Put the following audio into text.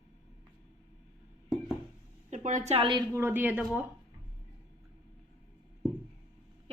এরপরে চালের গুঁড়ো দিয়ে দেবো।